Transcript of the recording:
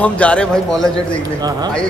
हम जा रहे हैं भाई मौला जट देखने। आइए।